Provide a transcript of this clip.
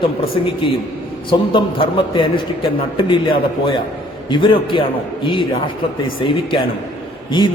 പ്രസംഗിക്കുകയും സ്വന്തം ധർമ്മത്തെ അനുഷ്ഠിക്കാൻ നട്ടിലില്ലാതെ പോയ ഇവരൊക്കെയാണോ ഈ രാഷ്ട്രത്തെ സേവിക്കാനും ഈ